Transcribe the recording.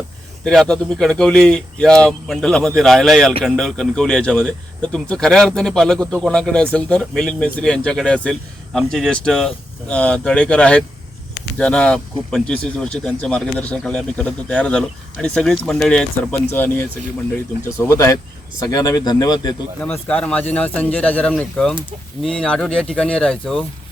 तरी आता तुम्ही कणकवली या मंडलामध्ये राहायला याल, कणकवली याच्यामध्ये, तर तुमचं खऱ्या अर्थाने पालकत्व कोणाकडे असेल तर मिलिंद मेस्त्री यांच्याकडे असेल. आमचे ज्येष्ठ तळेकर आहेत, ज्यांना खूप 25-20 वर्ष त्यांच्या मार्गदर्शनाखाली आम्ही खरं तर तयार झालो आणि सगळीच मंडळी आहेत, सरपंच आणि हे सगळी मंडळी तुमच्यासोबत आहेत. सगळ्यांना मी धन्यवाद देतो. नमस्कार, माझे नाव संजय राजाराम निकम. मी नाडोड या ठिकाणी राहायचो.